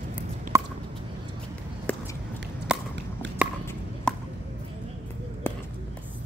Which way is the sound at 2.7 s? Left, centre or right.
Centre.